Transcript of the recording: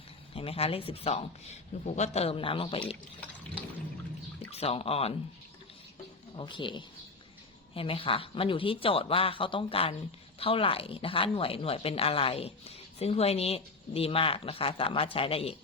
เห็นไหมคะ เลข 12คุณครูก็เติมน้ำลงไปอีก 12 ออน โอเค เห็นไหมคะ มันอยู่ที่โจทย์ว่าเขาต้องการเท่าไหร่นะคะ หน่วยเป็นอะไร ซึ่งถ้วยนี้ดีมากนะคะ สามารถใช้ได้อีก